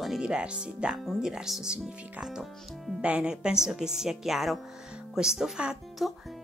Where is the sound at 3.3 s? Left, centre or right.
Centre.